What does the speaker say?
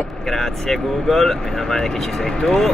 Grazie Google, meno male che ci sei tu.